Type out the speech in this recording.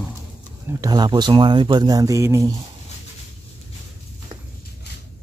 Ini udah lapuk semua, ini buat ganti ini.